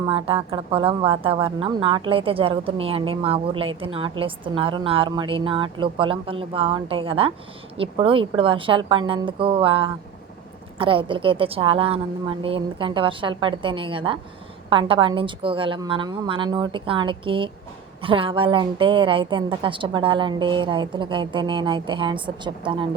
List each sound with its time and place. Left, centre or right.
0.0 s a woman's voice: right